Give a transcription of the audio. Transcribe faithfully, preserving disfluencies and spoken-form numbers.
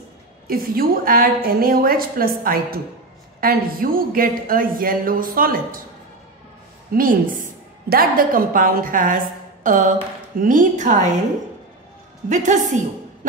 If you add N A O H plus I two and you get a yellow solid, means that the compound has a methyl with a C O.